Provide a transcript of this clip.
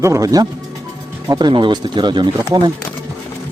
Доброго дня! Отримали ось такі радіомікрофони.